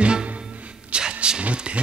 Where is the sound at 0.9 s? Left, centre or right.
Right.